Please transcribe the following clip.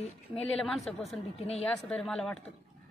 मेलेल्या माणसापासून भीती नाही असं तरी मला वाटतं.